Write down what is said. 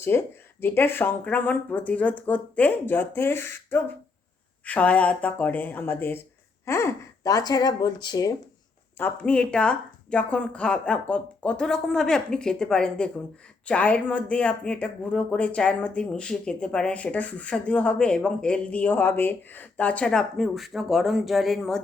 যেটা সংক্রমণ প্রতিরোধ করতে যথেষ্ট সহায়তা করে আমাদের। হ্যাঁ, তাছাড়া বলছে আপনি এটা যখন কত রকমভাবে আপনি খেতে পারেন। দেখুন, চায়ের মধ্যে আপনি এটা গুঁড়ো করে চায়ের মধ্যে মিশিয়ে খেতে পারেন, সেটা সুস্বাদুও হবে এবং হেলদিও হবে। তাছাড়া আপনি উষ্ণ গরম জলের মধ্যে।